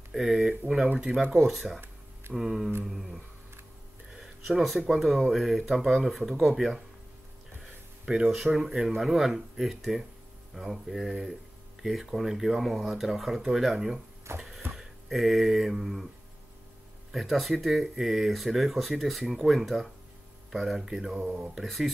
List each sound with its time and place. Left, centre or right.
0.1 s speech: centre
2.3 s speech: centre
8.3 s speech: centre
14.3 s a sound: right
14.7 s a sound: centre
17.1 s speech: centre
21.5 s speech: centre